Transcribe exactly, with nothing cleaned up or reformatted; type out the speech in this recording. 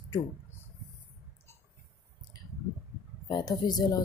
two. Pathophysiology.